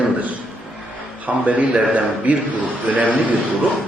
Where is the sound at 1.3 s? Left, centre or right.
Right.